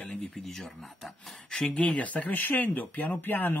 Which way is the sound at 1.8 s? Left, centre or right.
Left.